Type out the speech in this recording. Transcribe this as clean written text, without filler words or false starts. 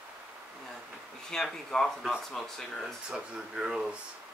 Yeah, you can't be goth and not smoke cigarettes. And talk to the girls.